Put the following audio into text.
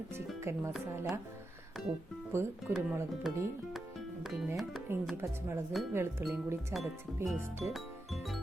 Chicken masala, ഉപ്പ്, കുരുമുളക് പൊടി, പിന്നെ ഇഞ്ചി, പച്ചമുളക്, വെളുത്തുള്ളിയും കൂടി ചതച്ച പേസ്റ്റ്.